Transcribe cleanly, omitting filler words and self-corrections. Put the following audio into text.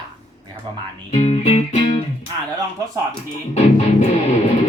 นะครับประมาณนี้ เดี๋ยวลองทดสอบอีกที